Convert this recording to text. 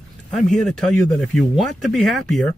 I'm here to tell you that if you want to be happier,